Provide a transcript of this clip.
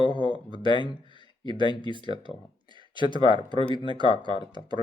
Того, в день і день після того. Четвер, провідника карта.